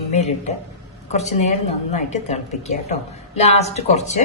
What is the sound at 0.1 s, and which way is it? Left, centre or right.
A woman's voice, centre.